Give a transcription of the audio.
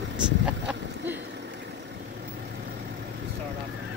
You start off.